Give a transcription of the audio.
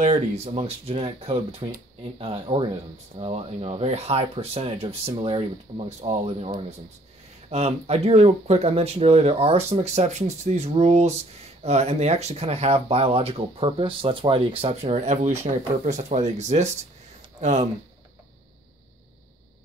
Similarities amongst genetic code between organisms. A very high percentage of similarity amongst all living organisms. I do really quick, I mentioned earlier there are some exceptions to these rules, and they actually kind of have biological purpose. So that's why the exception, or an evolutionary purpose, that's why they exist.